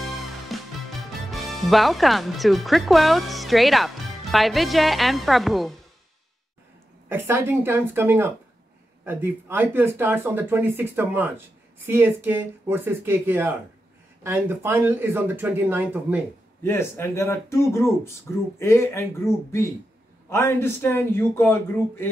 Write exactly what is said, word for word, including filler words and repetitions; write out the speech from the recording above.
Welcome to Cricworld Straight Up by Vijay and Prabhu. Exciting times coming up. Uh, the I P L starts on the twenty-sixth of March, C S K versus K K R. And the final is on the twenty-ninth of May. Yes, and there are two groups, Group A and Group B. I understand you call Group A